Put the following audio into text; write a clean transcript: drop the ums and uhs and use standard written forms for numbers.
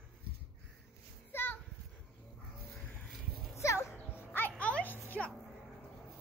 So I always jump.